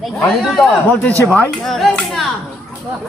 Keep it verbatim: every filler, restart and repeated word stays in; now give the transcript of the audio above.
বলতেছি ভাই।